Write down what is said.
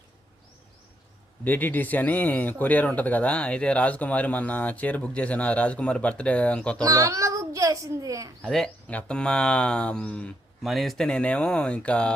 DTDC అని courier ఉంటుంది కదా. అయితే రాజకుమారి మొన్న చీర బుక్ చేశాను. ఆ రాజకుమారి బర్త్డే ఇంకో త్వరలో. మా అమ్మ బుక్ చేసింది. అదే అత్తమ్మ మనీ ఇస్తే నేనేమో ఇంకా.